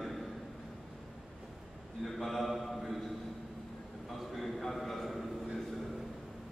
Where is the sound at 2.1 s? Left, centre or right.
Centre.